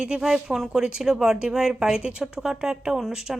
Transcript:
দিদিভাই ফোন করেছিল, বড়দিভাইয়ের বাড়িতে ছোট্টখাটো একটা অনুষ্ঠান।